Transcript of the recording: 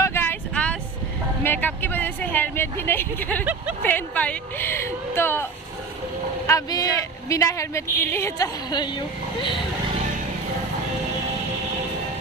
तो गाइस आज मेकअप की वजह से हेलमेट भी नहीं पहन पाई, तो अभी बिना हेलमेट के लिए चला रही हूँ।